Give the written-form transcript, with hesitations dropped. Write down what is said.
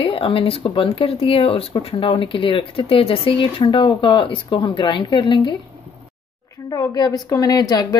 अब मैंने इसको बंद कर दिया और इसको ठंडा होने के लिए रख देते हैं। जैसे ये ठंडा होगा इसको हम ग्राइंड कर लेंगे। ठंडा हो गया। अब इसको मैंने जग।